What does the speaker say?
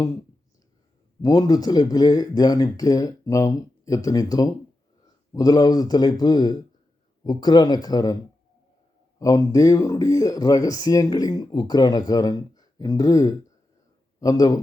மூன்று தலைப்பிலே தியானிக்க நாம் எத்தனித்தோம். முதலாவது தலைப்பு உக்ரானக்காரன். அவன் தேவனுடைய ரகசியங்களின் உக்ரானக்காரன் என்று அந்த.